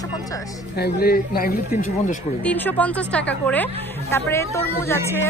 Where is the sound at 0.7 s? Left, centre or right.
Left.